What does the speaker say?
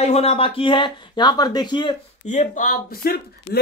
होना बाकी है। यहाँ पर देखिए ये सिर्फ।